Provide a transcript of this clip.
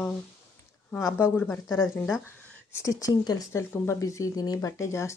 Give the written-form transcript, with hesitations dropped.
ಹಬ್ಬಗಳು ಬರ್ತಾರೋದ್ರಿಂದ ಸ್ಟಿಚಿಂಗ್ ಕೆಲಸದಲ್ಲಿ ತುಂಬ ಬ್ಯುಸಿ ಇದ್ದೀನಿ. ಬಟ್ಟೆ ಜಾಸ್ತಿ.